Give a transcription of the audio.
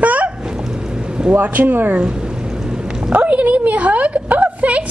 Huh? Watch and learn. Oh, you're gonna give me a hug? Oh, thanks.